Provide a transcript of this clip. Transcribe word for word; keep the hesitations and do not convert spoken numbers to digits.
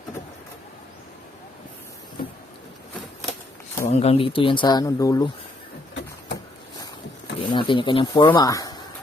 So hanggang dito yan sa ano, dulo. Tingnan natin yung kanyang forma.